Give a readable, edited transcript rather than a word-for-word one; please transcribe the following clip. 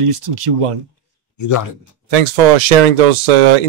Released in Q1. You got it. Thanks for sharing those.